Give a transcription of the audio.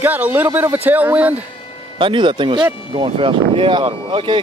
Got a little bit of a tailwind. I knew that thing was going faster than I thought it was. Okay.